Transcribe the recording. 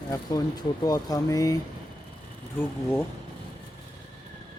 এখন ছোট আথামে ঢুকবো।